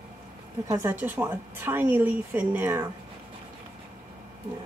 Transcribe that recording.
Because I just want a tiny leaf in there.